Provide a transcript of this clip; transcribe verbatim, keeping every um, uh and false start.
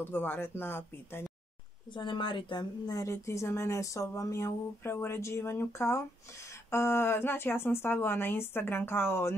Odgovarati na pitanje. Zanemarite, nered iza mene, soba mi je u preuređivanju kao. Uh, znači ja sam stavila na Instagram kao.